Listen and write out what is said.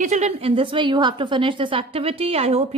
Okay, children, in this way you have to finish this activity. I hope